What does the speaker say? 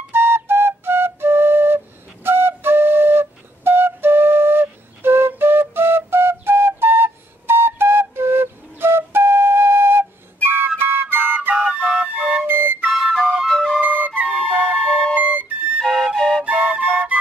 (no speech)